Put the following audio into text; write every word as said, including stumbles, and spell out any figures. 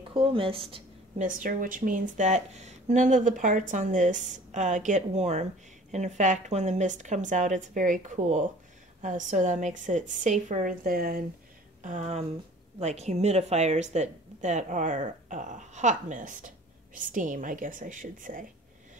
Cool mist mister, which means that none of the parts on this uh, get warm. And in fact, when the mist comes out, it's very cool. Uh, so that makes it safer than um, like humidifiers that, that are uh, hot mist, steam, I guess I should say.